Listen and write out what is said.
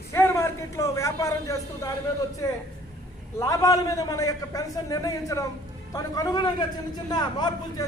Share మార్కెట్లో వ్యాపారం చేస్తూ దాని మీద వచ్చే లాభాల మీద మన యొక్క పెన్షన్ నిర్ణయించడం, తనకు అనుగుణంగా చిన్న చిన్న మార్పులు.